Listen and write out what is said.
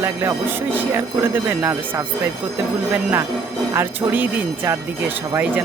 লাগলে অবশ্যই শেয়ার করে দেবেন আর সাবস্ক্রাইব করতে ভুলবেন না, আর ছড়িয়ে দিন চারদিকে, সবাই যেন।